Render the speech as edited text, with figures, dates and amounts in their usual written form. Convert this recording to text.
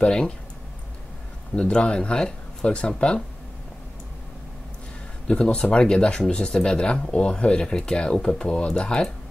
Spørring. Kan du dra inn her, for eksempel. Du kan også velge, dersom du syns det er bedre, å høyreklikke oppe på det her.